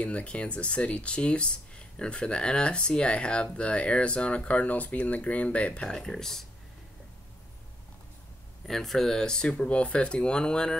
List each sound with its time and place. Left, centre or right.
0.0 s speech: left
5.9 s speech: centre
8.6 s speech: centre